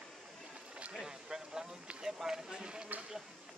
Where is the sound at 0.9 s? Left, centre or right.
Centre.